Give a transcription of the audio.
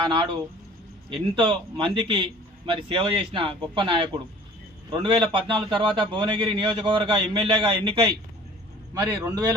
ఆనాడు ఎంతో మందికి మరి సేవ చేసిన గొప్ప నాయకుడు. 2014 తర్వాత భువనగిరి నియోజకవర్గ ఎమ్మెల్యేగా ఎన్నికై మరి 2000.